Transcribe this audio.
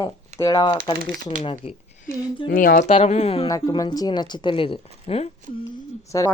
తేడా కనిపిస్తుంది నాకు. నీ అవతారం నాకు మంచిగా నచ్చుతలేదు. సరే.